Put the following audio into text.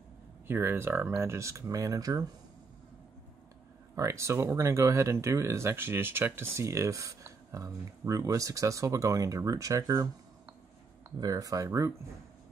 Here is our Magisk Manager. Alright, so what we're going to go ahead and do is actually just check to see if root was successful by going into root checker, verify root.